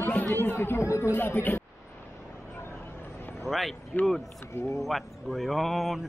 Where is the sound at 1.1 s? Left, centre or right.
Left.